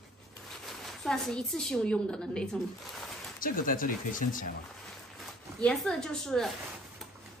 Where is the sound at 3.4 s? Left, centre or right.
Left.